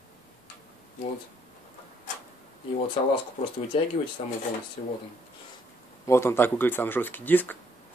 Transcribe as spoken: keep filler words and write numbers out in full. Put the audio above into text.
Вот. И вот салазку просто вытягиваете самую полностью. Вот он. Вот он так выглядит сам жесткий диск.